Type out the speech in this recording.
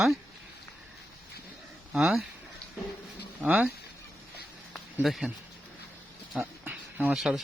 আয় আয় আয়। দেখেন আমার সাথে।